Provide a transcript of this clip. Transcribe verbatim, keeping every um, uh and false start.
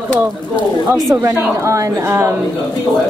Also running on um,